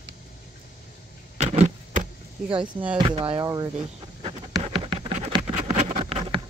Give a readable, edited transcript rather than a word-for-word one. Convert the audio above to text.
You guys know that I already